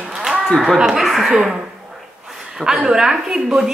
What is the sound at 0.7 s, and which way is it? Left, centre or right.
Speech, centre.